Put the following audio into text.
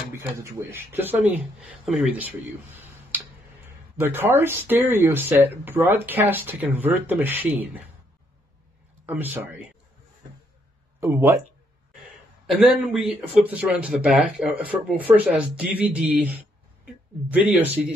Because it's Wish. Just let me read this for you. The car stereo set broadcast to convert the machine. I'm sorry. What? And then we flip this around to the back. First as DVD, video CD.